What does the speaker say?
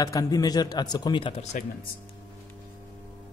That can be measured at the commutator segments.